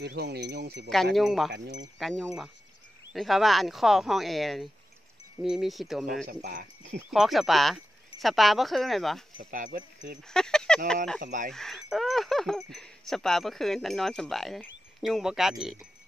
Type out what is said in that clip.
อยู่ทุ่งนี่ยุงสิบ่ กันยุงบ่ กันยุง กันยุงบ่ นี่เขาว่าอันคอกห้องแอร์นี่ มีขี้ตม คอกสปา คอกสปา สปาบ่คืนเลยบ่ สปาเบิดคืน นอนสบาย สปาบ่คืน มันนอนสบายเลย ยุงบ่กัดอีก